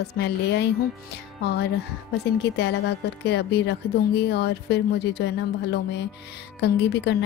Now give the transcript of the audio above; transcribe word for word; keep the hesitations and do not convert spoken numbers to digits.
बस मैं ले आई हूँ और बस इनकी तह लगा करके अभी रख दूँगी। और फिर मुझे जो है ना बालों में कंघी भी करना।